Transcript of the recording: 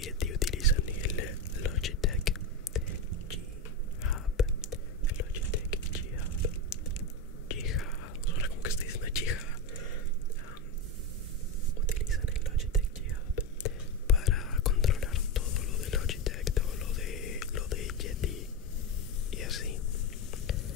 Yeti utilizan el Logitech G Hub. Logitech G Hub. G Hub. Suena como que estoy diciendo G Hub. Utilizan el Logitech G Hub para controlar todo lo de Logitech, todo lo de Yeti y así.